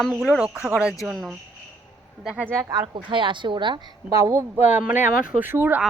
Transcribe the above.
আমগুলো রক্ষা করার জন্য। দেখা যাক আর কোথায় আসে ওরা। বাবু মানে আমার শ্বশুর।